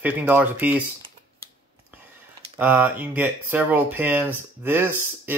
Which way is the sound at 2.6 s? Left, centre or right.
Centre.